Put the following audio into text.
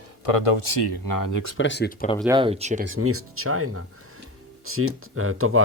Продавці на AliExpress відправляють через міст China ці товари.